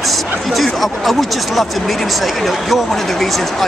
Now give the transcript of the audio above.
You do. I would just love to meet him and say, you know, you're one of the reasons I